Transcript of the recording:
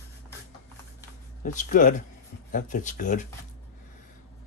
It's good. That fits good.